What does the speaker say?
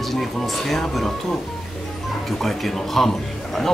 じにこの背脂と魚介系のハーモニー。な。